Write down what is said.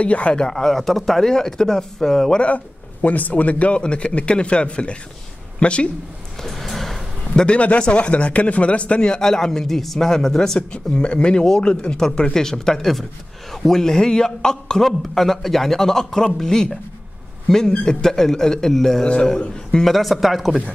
اي حاجة اعترضت عليها اكتبها في ورقة ونتكلم فيها في الآخر. ماشي؟ دي مدرسه واحدة، أنا هتكلم في مدرسه تانية العن من دي، اسمها مدرسه many world interpretation بتاعت ايفرت، واللي هي أقرب، أنا أقرب ليها من المدرسة بتاعت كوبنهاجن.